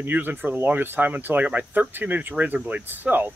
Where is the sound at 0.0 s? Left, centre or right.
Right.